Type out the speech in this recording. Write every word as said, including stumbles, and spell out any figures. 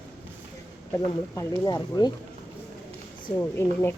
അപ്പം നമ്മൾ പള്ളിയിൽ നിന്ന് ഇറങ്ങി. സോ ഇനി.